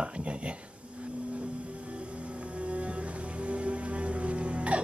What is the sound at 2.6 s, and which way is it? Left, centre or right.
Music, right.